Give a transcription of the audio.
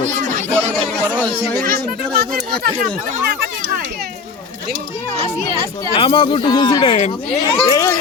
আমাকে একটু খুশি দেন।